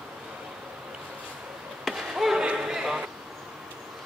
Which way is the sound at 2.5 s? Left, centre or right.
Centre.